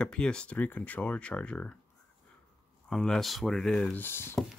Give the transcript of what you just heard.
A PS3 controller charger. Unless what it is.